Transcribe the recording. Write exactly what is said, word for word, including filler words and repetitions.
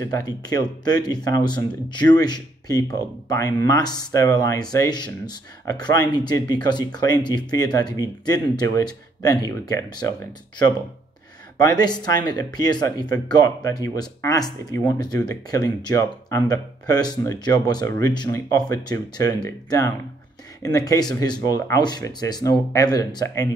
That he killed thirty thousand Jewish people by mass sterilizations, a crime he did because he claimed he feared that if he didn't do it, then he would get himself into trouble. By this time, it appears that he forgot that he was asked if he wanted to do the killing job, and the person the job was originally offered to turned it down. In the case of his role at Auschwitz, there's no evidence that any